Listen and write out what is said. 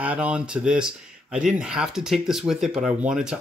Add on to this. I didn't have to take this with it, but I wanted to